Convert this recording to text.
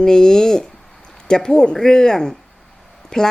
นี้ จะพูดเรื่อง พระ